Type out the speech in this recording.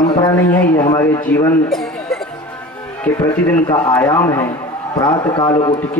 परंपरा नहीं है, ये हमारे जीवन के प्रतिदिन का आयाम है। प्रातःकाल उठ के।